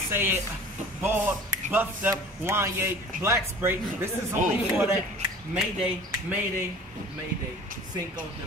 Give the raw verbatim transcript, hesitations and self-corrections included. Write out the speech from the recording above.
Say it, bald, buffed up, Wanye, black spray. This is only for that Mayday, Mayday, Mayday, Cinco de